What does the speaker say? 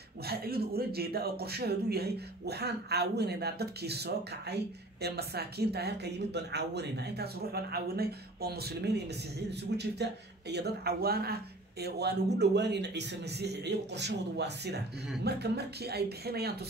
Waxay iyadu ula jeedaa oo qorshaheedu yahay, waxaan caawinaynaa dadkii soo kacay ee masaakiinta ah halka yimid baan caawinaynaa. Intaas ruux baan caawinay oo muslimiin iyo masiixiyiin isugu jirta iyo dad cawaan ah oo aan ugu dhawaanayna Ciise Masiixi. Iyagu qorshahoodu waa sida. Marka markii ay bixinayaan.